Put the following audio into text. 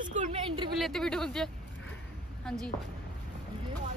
School में interview लेते video बनती है। हाँ जी।